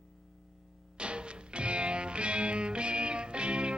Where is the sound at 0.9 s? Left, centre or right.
Right.